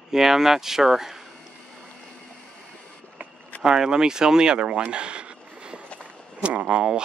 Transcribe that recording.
Yeah, I'm not sure. Alright, let me film the other one. Oh.